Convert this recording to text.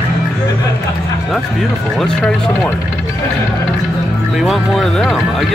That's beautiful. Let's try some more. We want more of them.